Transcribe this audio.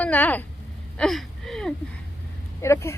날 이렇게.